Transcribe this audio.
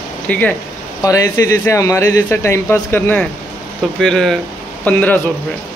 ठीक है। और ऐसे जैसे हमारे जैसा टाइम पास करना है तो फिर 1500 रुपये।